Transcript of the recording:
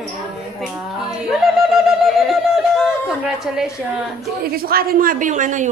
Thank you. Congratulations. Sukatin mo nga ba yung ano, yung